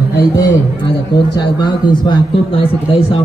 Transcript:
អីទេ ឲ្យតែកូនចៅមកគឺស្វាគមន៍ដោយសេចក្តីសោ។